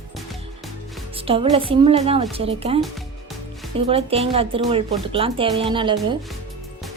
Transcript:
ஸ்டவ்வில் சிம்மில் தான் வச்சுருக்கேன். இது கூட தேங்காய் திருவல் போட்டுக்கலாம் தேவையான அளவு.